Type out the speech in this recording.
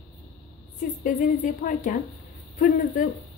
Siz bezenizi yaparken fırınızı